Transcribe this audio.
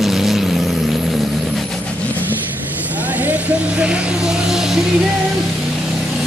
Here comes another one. What can he do?